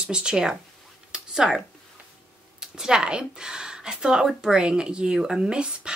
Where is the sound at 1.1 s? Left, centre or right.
Centre.